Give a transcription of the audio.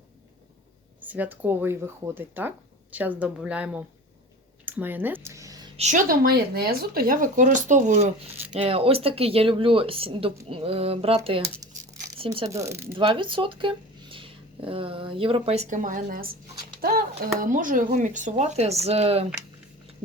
Святковий виходить, так? Зараз додаємо майонез. Щодо майонезу, то я використовую ось такий, я люблю брати 72% європейський майонез. Та можу його міксувати з.